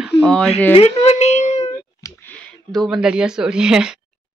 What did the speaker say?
और good morning. दो बंदरिया सो रही है।